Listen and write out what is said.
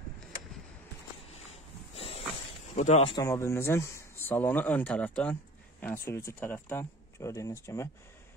Bu da avtomobilimizin salonu ön tərəfdən, yəni sürücü tərəfdən gördüyünüz kimi.